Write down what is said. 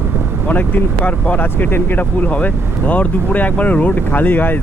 অনেকদিন পর আজকে ট্যাঙ্কিটা ফুল হবে। ভর দুপুরে একবারে রোড খালি গাইজ।